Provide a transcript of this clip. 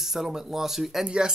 Settlement lawsuit. And yes,